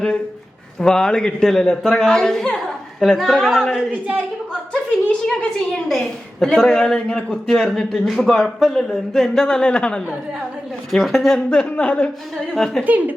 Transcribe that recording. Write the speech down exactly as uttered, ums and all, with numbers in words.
ഒരു വാള് കിട്ടിയല്ലോ. എത്ര കാലായി, അല്ല, എത്ര കാലായി വിചാരിക്കുമ്പോ കുറച്ച് ഫിനിഷിംഗ് ഒക്കെ ചെയ്യണ്ടേ? എത്ര കാലം ഇങ്ങനെ കുത്തി വരഞ്ഞിട്ട്. ഇനിയിപ്പോ കുഴപ്പമില്ലല്ലോ, എന്ത് എന്റെ തലയിലാണല്ലോ. ഇവിടെ ഞാൻ എന്ത് തന്നാലും. ഒരു വൃത്തിയുണ്ട്.